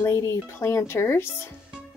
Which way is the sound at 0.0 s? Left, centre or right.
Left.